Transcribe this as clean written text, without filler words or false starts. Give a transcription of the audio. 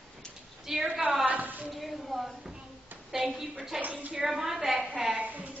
Dear God, Dear God, thank you for taking care of my backpack. Thank